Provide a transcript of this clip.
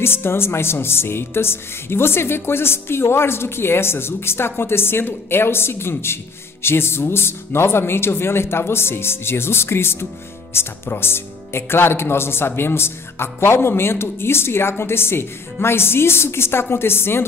Cristãs, mas são seitas. E você vê coisas piores do que essas. O que está acontecendo é o seguinte: Jesus, novamente eu venho alertar vocês, Jesus Cristo está próximo. É claro que nós não sabemos a qual momento isso irá acontecer, mas isso que está acontecendo